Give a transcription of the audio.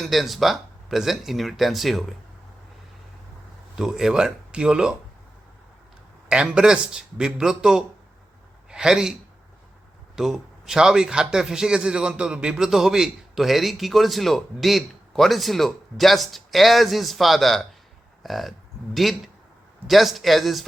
Tense বা present indefinite টেন্সই হবে। তো এবার কি হলো? এম্বারেসড, বিব্রত হ্যারি। তো স্বাভাবিক, হাতটা ফেসে গেছে যখন, তো বিব্রত হবেই। তো হ্যারি কি করেছিল? ডিড, করেছিল, just as his father did, just as his.